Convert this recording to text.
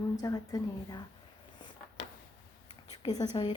자 같으니이다. 주께서 저희를